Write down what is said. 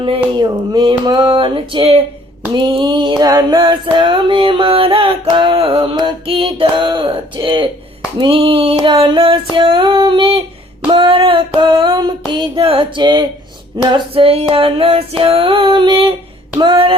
કનૈયો મહેમાન છે. મીરાના સામે મારા કામ કીધા છે. મીરાના શ્યામે મારા કામ કીધા છે. નરસૈયાના શ્યામે મારા.